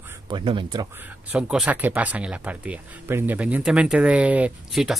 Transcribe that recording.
Pues no me entró. Son cosas que pasan en las partidas. Pero independientemente de situaciones